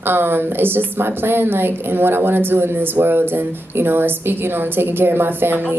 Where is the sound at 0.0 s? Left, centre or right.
Right.